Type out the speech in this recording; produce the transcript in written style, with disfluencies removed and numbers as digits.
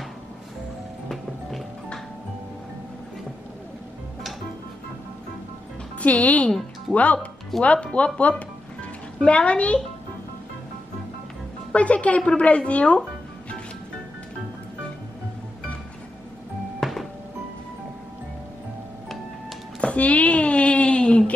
Sim. Whoop, whoop, whoop, whoop. Melanie, você quer ir pro Brasil? Sim!